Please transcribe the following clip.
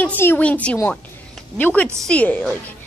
Teensy weensy one. You could see it, like.